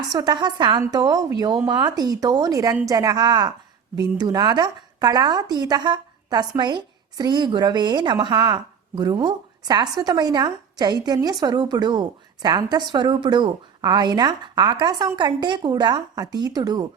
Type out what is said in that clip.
శాశ్వతః శాంతో వ్యోమాతీతో నిరంజనః బిందునాద కళాతీతః తస్మై శ్రీ గురవే నమః. గురువు శాశ్వతమైన చైతన్య స్వరూపుడు, శాంతస్వరూపుడు. ఆయన ఆకాశం కంటే కూడా అతీతుడు.